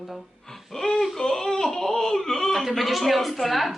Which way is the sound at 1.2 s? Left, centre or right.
Centre.